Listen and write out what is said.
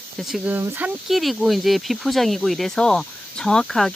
지금 산길이고 이제 비포장이고 이래서 정확하게.